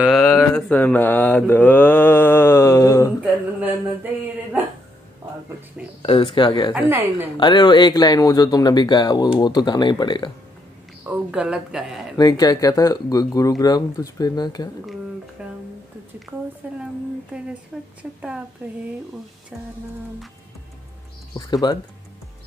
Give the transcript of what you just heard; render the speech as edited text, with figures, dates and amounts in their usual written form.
सुना दो। और कुछ नहीं। इसके आगे ऐसे। नहीं नहीं। अरे वो एक लाइन वो जो तुमने अभी गाया वो तो गाना ही पड़ेगा। वो गलत गाया है। नहीं, क्या क्या था? गुरुग्राम तुझ पे ना क्या? गुरुग्राम तुझको सलाम, तेरे स्वच्छता पे है ऊंचा नाम। उसके बाद?